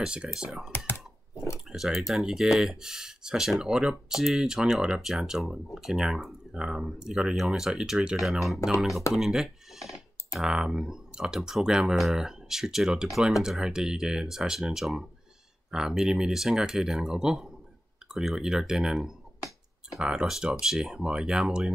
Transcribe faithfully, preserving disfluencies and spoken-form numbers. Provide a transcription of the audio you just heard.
할 수가 있어요. 그래서 일단 이게 사실 어렵지 전혀 어렵지 않죠. 그냥 음, 이거를 이용해서 iterator가 나오, 나오는 것 뿐인데 음, 어떤 프로그램을 실제로 deployment를 할 때 이게 사실은 좀 아, 미리미리 생각해야 되는 거고, 그리고 이럴 때는 아, Rust 없이 뭐 YAML.